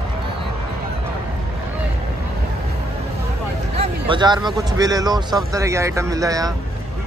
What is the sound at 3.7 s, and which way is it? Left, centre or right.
Speech, centre.